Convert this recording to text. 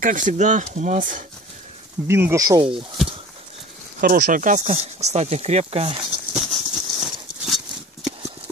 Как всегда, у нас бинго-шоу. Хорошая каска, кстати, крепкая.